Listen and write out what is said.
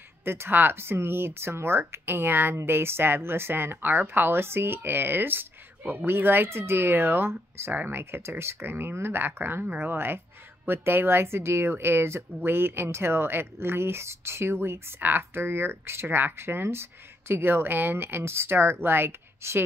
The tops need some work, and they said, listen, our policy is what we like to do. Sorry, my kids are screaming in the background in real life. What they like to do is wait until at least 2 weeks after your extractions to go in and start like